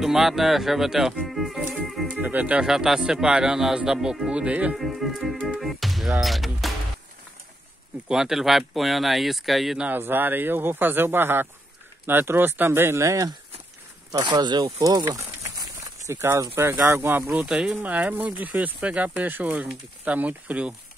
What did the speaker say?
Do mato, né, Chebetel? Chebetel já tá separando as da bocuda aí. Já, enquanto ele vai ponhando a isca aí nas áreas aí, eu vou fazer o barraco. Nós trouxe também lenha para fazer o fogo. Se caso pegar alguma bruta aí, mas é muito difícil pegar peixe hoje, porque tá muito frio.